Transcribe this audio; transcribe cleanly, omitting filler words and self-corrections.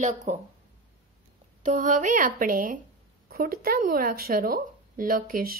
લખો. તો હવે આપણે ખૂટતા મૂળાક્ષરો લખીશું.